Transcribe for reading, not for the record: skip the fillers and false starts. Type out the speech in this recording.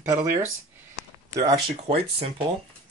Pedaliers. They're actually quite simple.